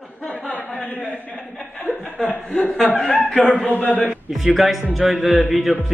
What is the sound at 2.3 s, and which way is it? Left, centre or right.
Speech, left.